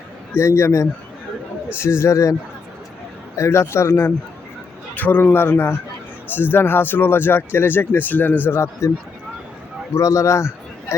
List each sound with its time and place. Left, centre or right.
0.3 s speech: left
3.3 s speech: left
4.9 s a man's voice: left
5.3 s speech: left
8.4 s speech: left
9.9 s a man's voice: left